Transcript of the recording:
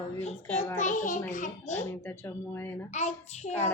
Views काय वाढतच नाही आणि त्याच्यामुळे ना.